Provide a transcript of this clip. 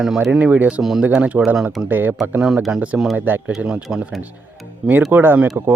మరిన్ని వీడియోస్ ముందుగానే చూడాలనుకుంటే పక్కనే ఉన్న గంట సింబల్ అయితే యాక్టివేషన్లో ఉంచుకోండి ఫ్రెండ్స్. మీరు కూడా మీ యొక్క.